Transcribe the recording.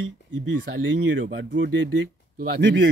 Ibi ìsàlẹ̀ eyín rẹ̀ ò bá dúró déédéé tó bá ti Níbi.